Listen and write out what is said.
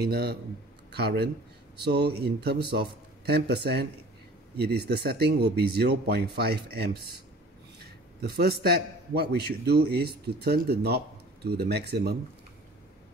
Current. So in terms of 10%, the setting will be 0.5 amps. The first step, what we should do is to turn the knob to the maximum.